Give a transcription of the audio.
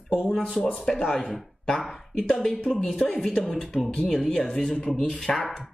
ou na sua hospedagem, tá? E também plugins. Então evita muito plugin ali, às vezes um plugin chato.